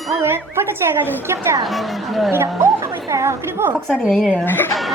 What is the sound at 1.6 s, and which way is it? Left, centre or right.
Speech, centre.